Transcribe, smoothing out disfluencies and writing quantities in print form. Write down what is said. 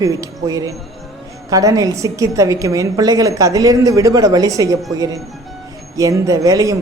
வைக்கப் போகிறேன். கடனில் சிக்கி தவிக்கும் என் பிள்ளைகளுக்கு அதிலிருந்து விடுபட வழி செய்யப் போகிறேன். எந்த வேலையும்.